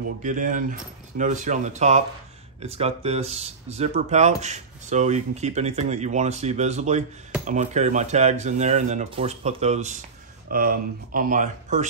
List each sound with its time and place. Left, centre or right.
0.2 s speech: right